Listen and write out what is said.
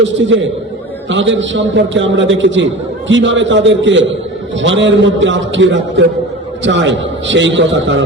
গোষ্ঠী যে, তাদের সম্পর্কে আমরা দেখেছি কিভাবে তাদেরকে ঘরের মধ্যে আটকে রাখতে চায়, সেই কথা তারা।